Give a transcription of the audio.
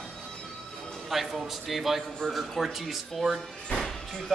Hi folks, Dave Eichelberger, Cortese Ford,